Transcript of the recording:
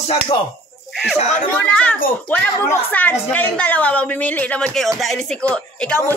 Buksan ko. Isa, Wag muna. Walang bubuksan. Kayong dalawa, mamimili naman kayo. Dahil si ko, ikaw.